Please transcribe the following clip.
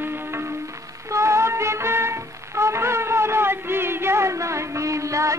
तो बिन अब मोरा जिया नहीं।